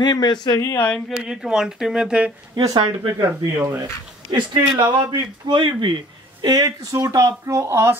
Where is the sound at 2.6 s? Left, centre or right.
Right.